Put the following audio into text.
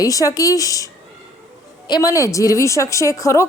શકીશ? એ મને જીરવી શકશે ખરો?